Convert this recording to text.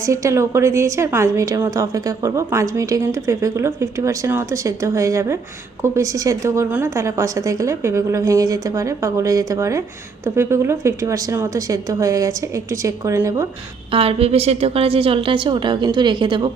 হিটটা লো করে দিয়েছি আর 5 মিনিটের মতো অপেক্ষা করব। 5 মিনিটে কিন্তু পেঁপেগুলো 50% মতো সেদ্ধ হয়ে যাবে। খুব বেশি সেদ্ধ করবো না, তাহলে কষাতে গেলে পেঁপেগুলো ভেঙে যেতে পারে বা গলে যেতে পারে। তো পেঁপেগুলো 50% মতো সেদ্ধ হয়ে গেছে, একটু চেক করে নেব। আর পেঁপে সেদ্ধ করা যে জলটা আছে ওটাও কিন্তু রেখে দেবো।